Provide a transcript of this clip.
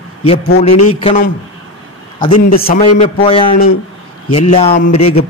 എപ്പോൾ എണീക്കണം, അതിന്റെ സമയം എപ്പോഴാണ്, എല്ലാം രേഖ.